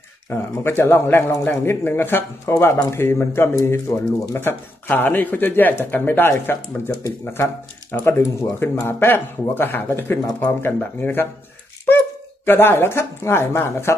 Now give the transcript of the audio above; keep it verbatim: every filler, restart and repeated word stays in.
อ่ามันก็จะล่องแร่งล่องแร่งนิดนึงนะครับเพราะว่าบางทีมันก็มีส่วนหลวมนะครับขานี่เขาจะแยกจากกันไม่ได้ครับมันจะติดนะครับเราก็ดึงหัวขึ้นมาแป๊บหัวกับหางก็จะขึ้นมาพร้อมกันแบบนี้นะครับ ปึ๊บก็ได้แล้วครับง่ายมากนะครับ